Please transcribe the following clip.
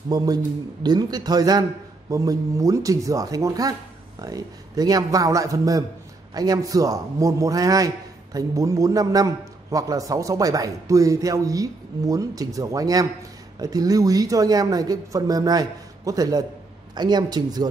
Mà mình đến cái thời gian mà mình muốn chỉnh sửa thành con khác. Đấy, thì anh em vào lại phần mềm, anh em sửa 1122 thành 4455 hoặc là 6677 tùy theo ý muốn chỉnh sửa của anh em. Đấy, thì lưu ý cho anh em này, cái phần mềm này có thể là anh em chỉnh sửa.